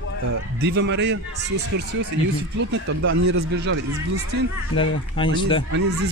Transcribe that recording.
Дива Мария, Иисус Христос и Иосиф Плотник, тогда они разбежали из Палестины. Да, они сюда. Они здесь.